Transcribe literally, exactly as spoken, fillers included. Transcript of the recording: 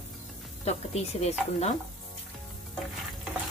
తొక్క తీసి వేసుకుందాం.